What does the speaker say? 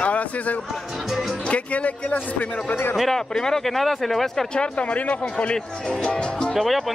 Ahora sí, ¿qué le haces primero? Platícanos. Mira, primero que nada se le va a escarchar tamarindo ajonjolí. Le voy a poner